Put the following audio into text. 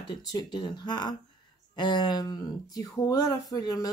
Den tyngde, den har. De hoveder, der følger med.